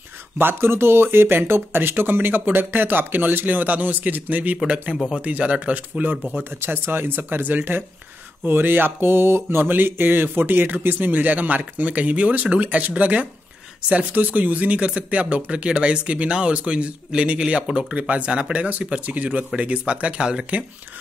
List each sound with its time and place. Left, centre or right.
0.4 s speech: right
5.1 s speech: right
6.6 s speech: right; by 20.4 s centre